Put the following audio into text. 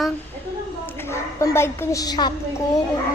Pambayad ko na sa shop ko.